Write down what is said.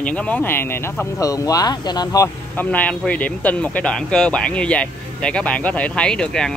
Những cái món hàng này nó thông thường quá, cho nên thôi hôm nay anh Phi điểm tin một cái đoạn cơ bản như vậy để các bạn có thể thấy được rằng.